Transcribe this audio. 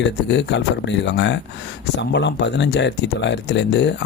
இடத்துக்கு கால்ஃபர் பண்ணியிருக்காங்க. சம்பளம் 15,900லேருந்து.